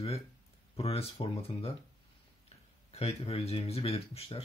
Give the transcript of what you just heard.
Ve ProRes formatında kayıt yapabileceğimizi belirtmişler.